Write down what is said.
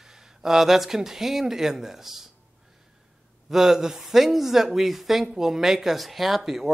that's contained in this. The things that we think will make us happy,